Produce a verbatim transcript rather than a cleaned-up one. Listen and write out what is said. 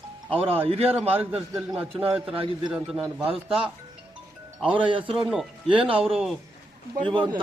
ಅವರ ಹಿರಿಯರ ಮಾರ್ಗದರ್ಶನದಲ್ಲಿ ನಾವು ಚುನಾಯಿತರಾಗಿದ್ದೀರಿ ಅಂತ ನಾನು ಭಾವಿಸ್ತಾ, ಅವರ ಹೆಸರನ್ನು ಏನು ಅವರು ಈ ಒಂದು.